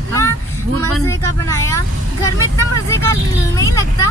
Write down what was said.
मजे का बनाया, घर में इतना मजे का नहीं लगता।